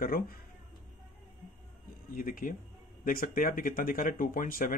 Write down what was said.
कर रहा हूँ। ये देखिए, देख सकते हैं आप ये कितना दिखा रहा है, 2.7।